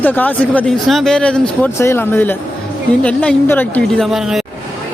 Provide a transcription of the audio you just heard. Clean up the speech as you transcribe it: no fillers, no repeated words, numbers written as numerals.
இந்த காசுக்கு பார்த்தீங்கன்னா வேறு எதுவும் ஸ்போர்ட்ஸ் செய்யலாம். இதில் எல்லாம் இன்டோர் ஆக்டிவிட்டி தான் பாருங்கள்.